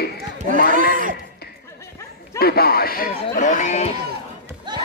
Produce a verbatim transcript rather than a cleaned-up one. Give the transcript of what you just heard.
মারলেন পাশ রনি।